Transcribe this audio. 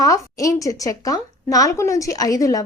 Half inch చెక్క, 4 నుంచి 5.